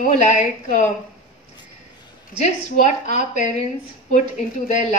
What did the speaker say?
Like just what our parents put into their life.